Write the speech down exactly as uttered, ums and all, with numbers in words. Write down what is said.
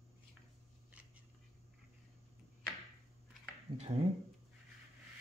Okay.